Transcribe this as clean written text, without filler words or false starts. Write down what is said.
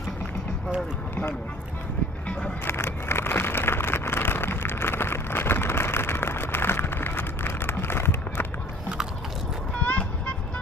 Para de cortamos.